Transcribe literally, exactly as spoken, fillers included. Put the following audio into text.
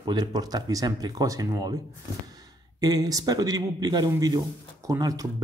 Poter portarvi sempre cose nuove e spero di ripubblicare un video con un altro.